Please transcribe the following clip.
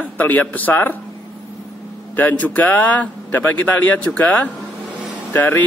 Terlihat besar. Dan juga dapat kita lihat juga dari